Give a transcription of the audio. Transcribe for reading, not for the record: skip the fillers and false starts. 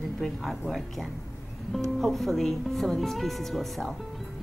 And bring artwork, and hopefully some of these pieces will sell.